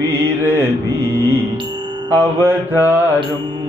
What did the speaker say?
பிறவி அவதாரம்.